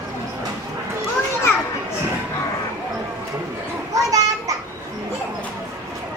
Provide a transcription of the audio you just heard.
ここだった。